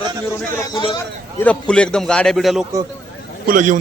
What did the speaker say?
मिरवणुकीला फुलं इथं, फुलं एकदम, गाड्या बिड्या, लोक फुलं घेऊन.